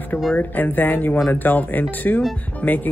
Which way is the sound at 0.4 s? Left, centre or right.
Left.